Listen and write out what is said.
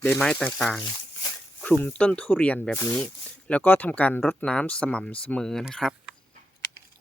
ใบไม้ต่างๆ คลุมต้นทุเรียนแบบนี้ แล้วก็ทำการรดน้ำสม่ำเสมอนะครับ